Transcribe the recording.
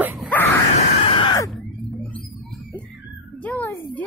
Дело.